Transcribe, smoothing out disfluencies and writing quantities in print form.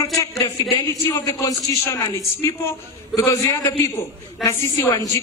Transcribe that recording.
Protect the fidelity of the Constitution and its people, because we are the people. Na sisi.